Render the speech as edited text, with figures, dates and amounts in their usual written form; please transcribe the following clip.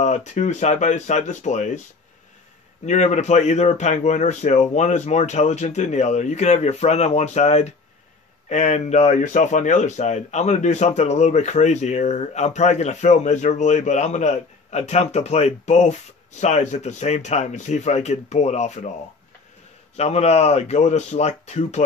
two side-by-side displays. And you're able to play either a penguin or a seal. One is more intelligent than the other. You can have your friend on one side and yourself on the other side. I'm going to do something a little bit crazy here. I'm probably going to fail miserably, but I'm going to attempt to play both sides at the same time and see if I can pull it off at all. So I'm going to go to select two players.